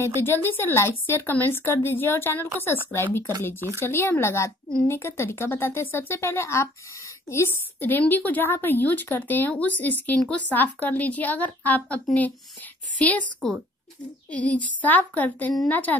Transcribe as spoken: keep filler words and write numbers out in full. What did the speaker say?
तो जल्दी से like share comments कर दीजिए और चैनल को सब्सक्राइब भी कर लीजिए। चलिए हम लगाने का तरीका बताते हैं। सबसे पहले आप इस रेमेडी को जहाँ पर यूज करते हैं उस स्किन को साफ कर लीजिए। अगर आप अपने फेस को साफ करना चाहते।